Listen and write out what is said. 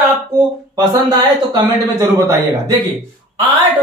आपको पसंद आए तो कमेंट में जरूर बताइएगा। देखिए 8।